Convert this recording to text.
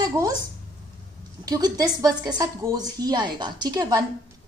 Goes? क्योंकि this bus के साथ गोज ही आएगा, ठीक है। वन।